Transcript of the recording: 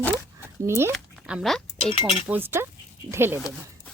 নিয়ে আমরা এই কম্পোস্টটা ঢেলে দেব।